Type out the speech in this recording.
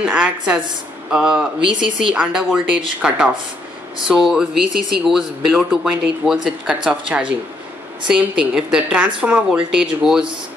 Acts as VCC undervoltage cutoff. So if VCC goes below 2.8 volts, it cuts off charging. Same thing, if the transformer voltage goes